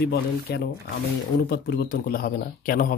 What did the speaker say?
বলেন কেন আমি অনুপাত পরিবর্তন করলে হবে না, কেন হবে?